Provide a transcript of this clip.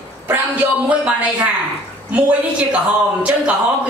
5យក1បានន័យថា1នេះជាក្រហមអញ្ចឹងក្រហម។